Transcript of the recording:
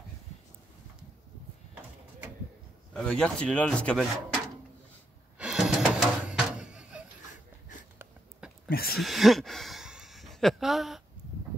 Ah bah regarde, il est là l'escabelle. Merci.